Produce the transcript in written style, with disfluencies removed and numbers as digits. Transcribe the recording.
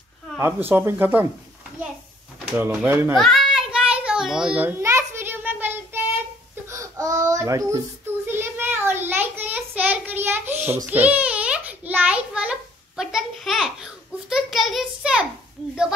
आपकी शॉपिंग खत्म? यस। चलो, very nice. Bye guys, और नेक्स्ट वीडियो में मिलते हैं। और दूसरे में, और लाइक करिए, शेयर करिए, कि लाइक वाला बटन है उसको जल्दी से दबा।